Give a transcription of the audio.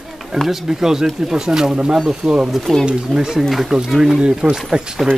And just because 80% of the marble floor of the Forum is missing because during the first excavation.